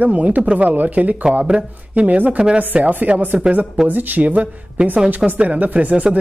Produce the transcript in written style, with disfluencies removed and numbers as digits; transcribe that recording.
Muito pro valor que ele cobra, e mesmo a câmera selfie é uma surpresa positiva, principalmente considerando a presença do